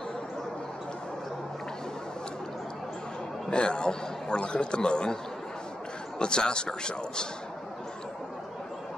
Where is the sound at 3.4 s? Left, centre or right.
Left.